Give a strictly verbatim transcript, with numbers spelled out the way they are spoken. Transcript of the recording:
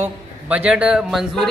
Budget मंजूरी।